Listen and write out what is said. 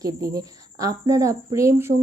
দিনে আপনারা প্রেম।